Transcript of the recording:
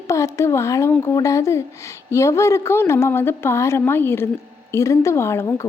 பார்த்து வாழவும் கூடாது, எவருக்கும் நம்ம வந்து பாரமாக இருந்து வாழவும்.